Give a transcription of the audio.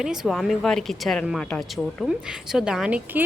స్వామివారికి ఇచ్చారనమాట ఆ చోటు. సో దానికి.